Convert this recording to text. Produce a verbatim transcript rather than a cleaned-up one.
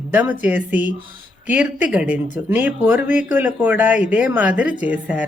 యుద్ధము చేసి కీర్తి గడించు. నీ పూర్వీకులు కూడా ఇదే మాదిరి చేశారు.